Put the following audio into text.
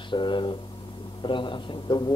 But I think the